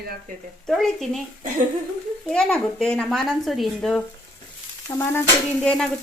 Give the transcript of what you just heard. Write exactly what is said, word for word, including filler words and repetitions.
ಆಗ್ತೈತೆ. ತೊಳಿತೀನಿ, ಏನಾಗುತ್ತೆ? ನಮ್ಮ ಆನಂದ್ ಸೂರಿಂದು ನಮ್ಮ ಆನಂದ್ ಸೂರಿಂದು ಏನಾಗುತ್ತೆ?